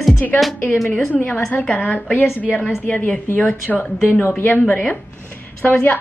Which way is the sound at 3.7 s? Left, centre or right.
Centre.